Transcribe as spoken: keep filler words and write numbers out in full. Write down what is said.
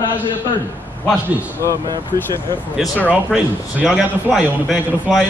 Isaiah thirty. Watch this. Love, man. Appreciate the effort. Yes, sir. All praises. So y'all got the flyer on the back of the flyer.